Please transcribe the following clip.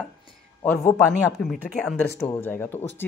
और वो पानी आपके मीटर के अंदर स्टोर हो जाएगा। तो उस चीज़।